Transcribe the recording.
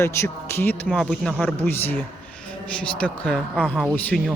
Чи кіт, мабуть, на гарбузі. Щось таке. Ага, ось у нього.